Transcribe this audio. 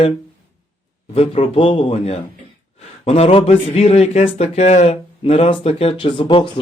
Випробовування. Вона робить з віри якесь таке, не раз таке, чи з обох.